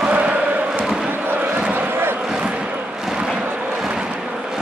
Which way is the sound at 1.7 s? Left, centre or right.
Right.